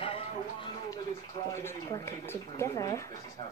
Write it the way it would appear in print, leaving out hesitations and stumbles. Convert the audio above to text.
I just click it together.